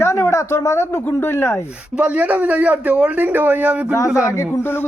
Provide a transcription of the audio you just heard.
জানে বেটা, তোর মাথাত নু কুন্ডল নাই। বালিয়াটা আমি যাই আর ওয়েল্ডিং দেওয়াই আমি কুন্ডল। যা, যা, আগে কুন্ডল।